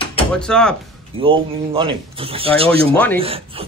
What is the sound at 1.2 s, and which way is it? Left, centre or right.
Speech, centre.